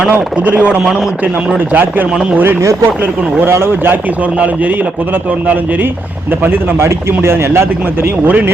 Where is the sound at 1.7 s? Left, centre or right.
Right.